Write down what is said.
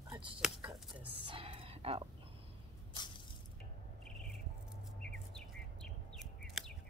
Let's just cut this out.